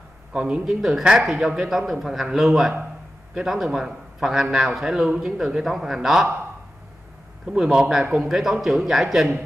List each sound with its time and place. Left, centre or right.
0.3 s a man's voice: centre
7.4 s a man's voice: centre
8.2 s a man's voice: centre